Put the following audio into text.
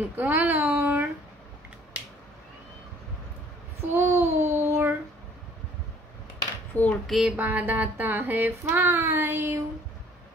Colour. 4. 4 के बाद आता है 5।